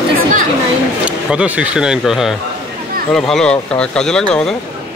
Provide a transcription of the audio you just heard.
কত? 69 করে। হ্যাঁ, ওরা ভালো কাজে লাগবে আমাদের।